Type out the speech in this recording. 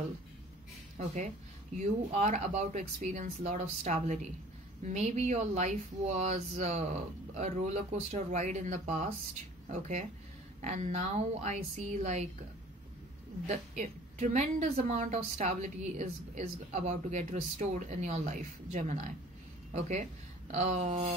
Okay, you are about to experience a lot of stability. Maybe your life was a roller coaster ride in the past, okay, and now I see like the tremendous amount of stability is about to get restored in your life, Gemini. Okay.